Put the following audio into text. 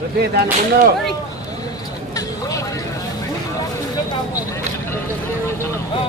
దాని ముందు.